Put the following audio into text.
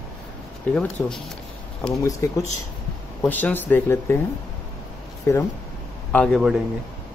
ठीक है बच्चों, अब हम इसके कुछ क्वेश्चंस देख लेते हैं, फिर हम आगे बढ़ेंगे।